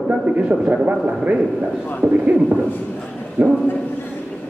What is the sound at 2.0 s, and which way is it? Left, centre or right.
Speech, right.